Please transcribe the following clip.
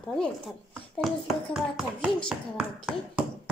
Pamiętam. Będę smakowała te większe kawałki.